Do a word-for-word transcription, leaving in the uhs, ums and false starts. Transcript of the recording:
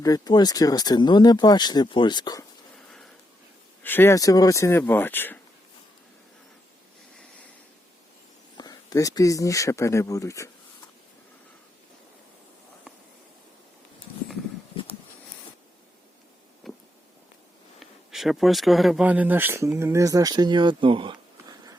Блядь, польські рости, ну не бачили польську. Ще я в цьому році не бачу. Десь пізніше, певне, будуть. Ще польського гриба не, нашли, не знайшли ні одного.